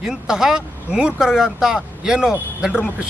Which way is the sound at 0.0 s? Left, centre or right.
Centre.